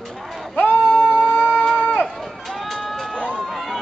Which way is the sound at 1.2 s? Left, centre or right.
Left.